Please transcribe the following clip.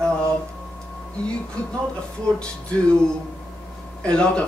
You could not afford to do a lot of